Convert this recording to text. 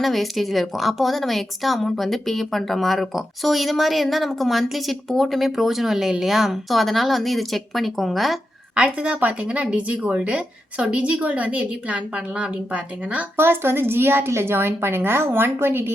வேஸ்டேஜில் இருக்கும். அப்போ வந்து நம்ம எக்ஸ்ட்ரா அமௌண்ட் வந்து பே பண்ணுற மாதிரி இருக்கும். ஸோ இது மாதிரி இருந்தால் நமக்கு மந்த்லி சீட் போட்டுமே பிரயோஜனம் இல்லை இல்லையா? ஸோ அதனால் வந்து இதை செக் பண்ணிக்கோங்க. அடுத்ததாக பார்த்தீங்கன்னா டிஜிகோல்டு. ஸோ டிஜிகோல்டு வந்து எப்படி பிளான் பண்ணலாம் அப்படின்னு பார்த்தீங்கன்னா, ஃபர்ஸ்ட் வந்து ஜிஆர்டியில் ஜாயின் பண்ணுங்கள். 120.